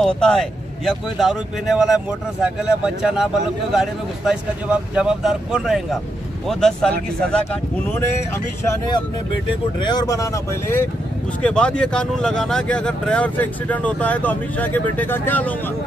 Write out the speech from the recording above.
होता है या कोई दारू पीने वाला मोटरसाइकिल या बच्चा नाबालिग को गाड़ी में घुसता है, इसका जवाबदार कौन रहेगा? वो 10 साल की सजा का। उन्होंने, अमित शाह ने अपने बेटे को ड्राइवर बनाना पहले, उसके बाद ये कानून लगाना कि अगर ड्राइवर से एक्सीडेंट होता है तो अमित शाह के बेटे का क्या लूंगा।